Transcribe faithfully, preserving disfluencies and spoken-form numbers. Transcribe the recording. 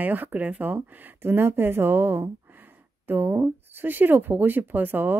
그래서 눈앞에서 또 수시로 보고 싶어서.